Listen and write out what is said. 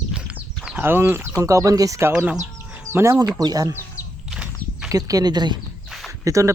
Ang akong kauban guys, kaon na oh. Mana mo gipuy-an. Cute kay ni diri. Dito na.